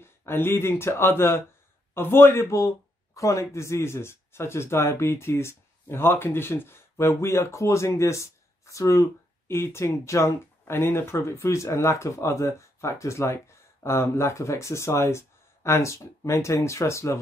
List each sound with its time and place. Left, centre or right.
0.0 s a man's voice: left